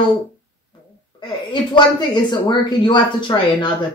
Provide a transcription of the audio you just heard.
If one thing isn't working, you have to try another.